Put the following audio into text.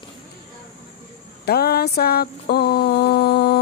Tasak o.